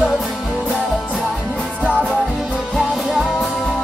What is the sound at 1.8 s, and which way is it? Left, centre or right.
Music, right.